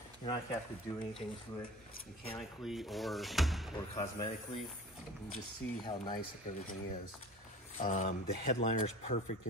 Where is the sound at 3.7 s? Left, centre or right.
Centre.